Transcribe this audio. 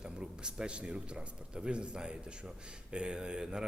Там рух безпечний, рух транспорту. Ви знаєте, що наразі.